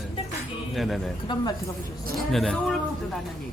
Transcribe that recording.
네네네. 그런 말 들어보셨어요? 네네. 소울푸드라는 얘기.